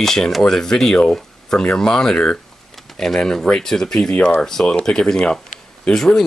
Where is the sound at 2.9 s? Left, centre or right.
Centre.